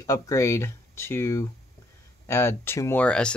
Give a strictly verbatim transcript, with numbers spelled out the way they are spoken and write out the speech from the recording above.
Upgrade to add two more S